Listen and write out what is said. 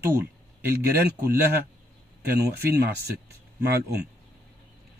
طول الجيران كلها كانوا واقفين مع الست، مع الأم.